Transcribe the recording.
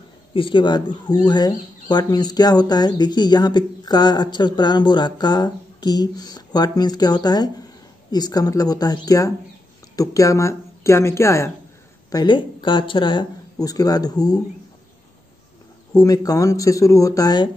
इसके बाद हु है, what means क्या होता है। देखिए यहाँ पे का अक्षर प्रारंभ हो रहा, का की, what means क्या होता है, इसका मतलब होता है क्या। तो क्या में क्या आया, पहले का अक्षर आया। उसके बाद who, who में कौन से शुरू होता है।